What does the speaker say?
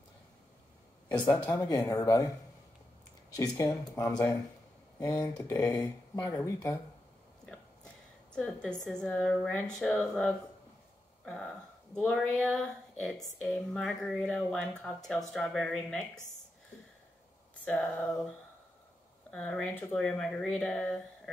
It's that time again, everybody. She's Kim, Mom's Ann, and today, margarita. Yep. So this is a Rancho La Gloria. It's a margarita wine cocktail strawberry mix. So Rancho Gloria margarita.